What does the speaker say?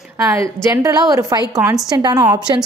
ஜென்ரலாக ஒரு 5 கான்ஸ்டன்டான ஆப்ஷன்ஸ்.